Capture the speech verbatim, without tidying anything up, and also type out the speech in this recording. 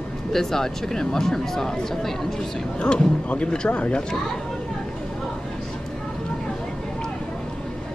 This uh, chicken and mushroom sauce, definitely interesting. Oh, I'll give it a try. I got some.